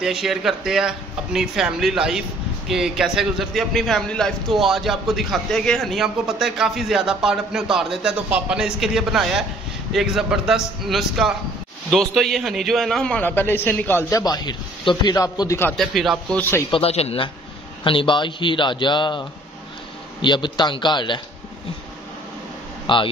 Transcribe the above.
Share करते हैं अपनी फैमिली लाइफ के कैसे गुजरती है अपनी फैमिली लाइफ। तो आज आपको दिखाते हैं कि हनी आपको पता है काफ़ी ज़्यादा पार्ट अपने उतार देता है, तो पापा ने इसके लिए बनाया है एक ज़बरदस्त नुस्खा। दोस्तों ये हनी जो है ना हमारा, पहले इसे निकालते हैं बाहर, तो फिर आपको दिखाते हैं, फिर आपको सही पता चलना है। हनी बाहर राजा, ये अब तंग कर रहा है, आ।